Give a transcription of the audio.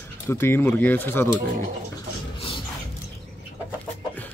तो 3 मुर्गियाँ इसके साथ हो जाएंगी।